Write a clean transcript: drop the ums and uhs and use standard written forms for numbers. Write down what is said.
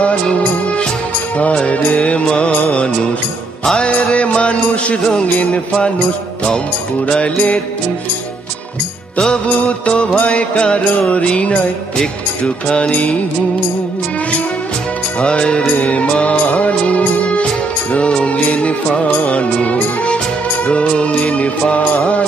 মানুষ, হায় রে মানুষ, হায় রে মানুষ, রঙিন ফানুস দম ফুরাইলে তুষ, তবু তো ভাই কারোরই নাই একটুখানি হুঁশ। হায় রে মানুষ, রঙিন ফানুস, রঙিন ফানুস।